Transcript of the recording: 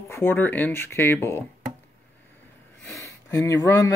Quarter-inch cable. And you run